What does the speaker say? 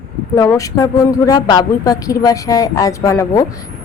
নমস্কার বন্ধুরা, বাবুই পাখির বাসায় আজ বানাবো।